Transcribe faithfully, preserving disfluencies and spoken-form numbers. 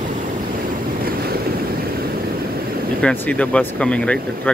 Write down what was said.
You can see the bus coming, right? The truck.